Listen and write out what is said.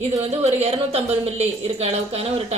இது வந்து ஒரு 250 மில்லி இருக்க அளவுக்கான ஒரு